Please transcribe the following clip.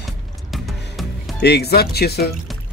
Exact ce să.